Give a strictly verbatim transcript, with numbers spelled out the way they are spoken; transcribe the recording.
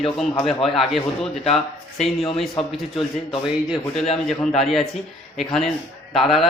এরকমভাবে হয়, আগে হতো যেটা, সেই নিয়মেই সব কিছু চলছে। তবে এই যে হোটেলে আমি যখন দাঁড়িয়ে আছি, এখানে দাদারা।